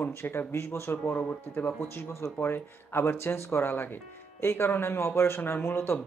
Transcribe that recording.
সেটা 20 বছর পরবর্তীতে বা 25 বছর পরে আবার চেঞ্জ করা লাগে। এই কারণে আমি অপারেশন আর মূলত।